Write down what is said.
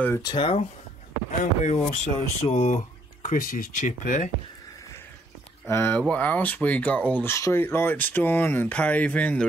Hotel, and we also saw Chris's Chippy. What else? We got all the street lights done and paving. The